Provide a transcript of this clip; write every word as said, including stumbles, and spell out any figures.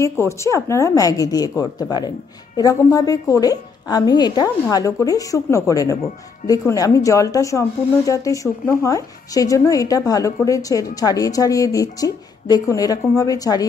করছি, আপনারা ম্যাগি দিয়ে করতে পারেন। এরকমভাবে করে আমি এটা ভালো করে শুকনো করে নেব। দেখুন, আমি জলটা সম্পূর্ণ যাতে শুকনো হয় সেজন্য এটা ভালো করে ছাড়িয়ে ছাড়িয়ে দিচ্ছি। দেখুন, এরকমভাবে ছাড়িয়ে।